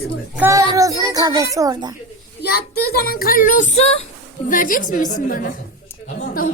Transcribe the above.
Carlos'un kafesi orada. Yattığı zaman Carlos'u verecek misin bana?